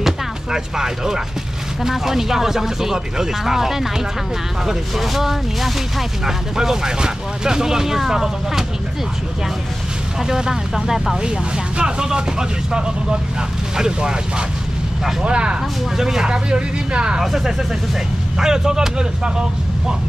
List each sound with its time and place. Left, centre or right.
0.0 s chopping: centre
1.8 s speech: centre
10.2 s speech: centre
16.0 s speech: centre
16.3 s speech: right
17.2 s speech: centre